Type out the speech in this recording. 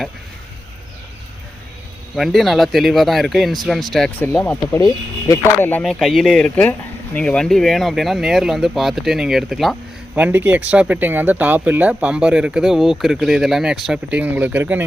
வண்டி நல்லா தெளிவாக தான் இருக்குது. இன்சூரன்ஸ் டேக்ஸ் இல்லை. மற்றபடி ரெக்கார்டு எல்லாமே கையிலே இருக்குது. நீங்கள் வண்டி வேணும் அப்படின்னா நேரில் வந்து பார்த்துட்டு நீங்கள் எடுத்துக்கலாம். வண்டிக்கு எக்ஸ்ட்ரா ஃபிட்டிங் வந்து டாப் இல்லை, பம்பர் இருக்குது, ஊக்கு இருக்குது. இது எல்லாமே எக்ஸ்ட்ரா ஃபிட்டிங் உங்களுக்கு இருக்குது.